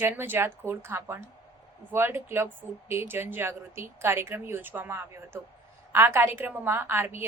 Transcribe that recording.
જન્મજાત ખોડ ખાંપણ world club ફૂટ day જનજાગૃતિ કાર્યક્રમ યોજવામાં આવ્યો હતો. આ કાર્યક્રમમાં આરબીએસ.